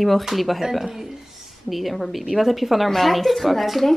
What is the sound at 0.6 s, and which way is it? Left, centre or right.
Speech, centre.